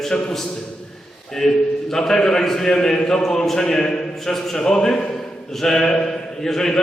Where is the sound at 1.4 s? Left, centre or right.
Centre.